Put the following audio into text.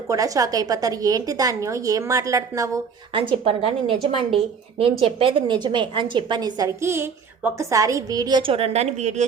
కూడా షాక్ అయిపోతారు. ఏంటి ధాన్యం, ఏం మాట్లాడుతున్నావు అని చెప్పాను. కానీ నిజమండి, నేను చెప్పేది నిజమే అని చెప్పనేసరికి ఒక్కసారి వీడియో చూడండి అని వీడియో.